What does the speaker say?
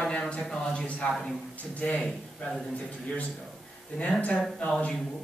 Nanotechnology is happening today rather than 50 years ago. The nanotechnology